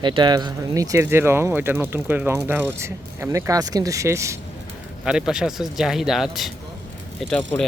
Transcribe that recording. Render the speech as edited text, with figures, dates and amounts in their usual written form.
এটার নিচের যে রং ওইটা নতুন করে রং দেওয়া হচ্ছে, এমনি কাজ কিন্তু শেষ। আর এই পাশে আছে জাহিদ আর্ট, এটা পড়ে।